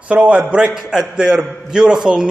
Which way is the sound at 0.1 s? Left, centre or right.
Centre.